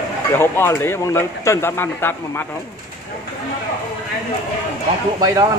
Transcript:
គេហូបអស់លេបងនៅចុចមិនបានតាត់មួយម៉ាត់ហ្នឹង បងភ្លក់3ដង។